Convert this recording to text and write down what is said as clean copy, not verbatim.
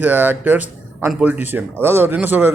Actors and politician. அதாவது அவர் என்ன சொல்கிறார்?